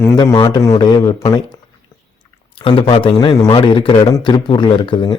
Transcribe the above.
இந்த மாட்டினுடைய விற்பனை வந்து பார்த்தீங்கன்னா இந்த மாடு இருக்கிற இடம் திருப்பூரில் இருக்குதுங்க.